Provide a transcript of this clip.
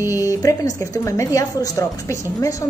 Πρέπει να σκεφτούμε με διάφορους τρόπους, π.χ. μέσω